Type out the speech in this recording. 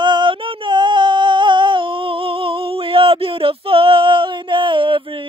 No, no, we are beautiful in every